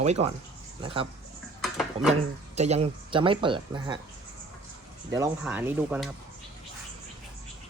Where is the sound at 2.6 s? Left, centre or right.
Centre.